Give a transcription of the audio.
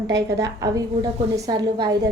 ఉంటాయి కదా, అవి కూడా కొన్నిసార్లు వాయిదా.